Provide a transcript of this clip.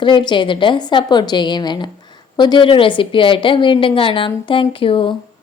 ചെയ്തിട്ട് സപ്പോർട്ട് ചെയ്യുകയും വേണം. പുതിയൊരു റെസിപ്പിയായിട്ട് വീണ്ടും കാണാം. Thank.